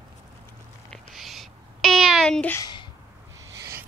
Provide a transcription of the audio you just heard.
And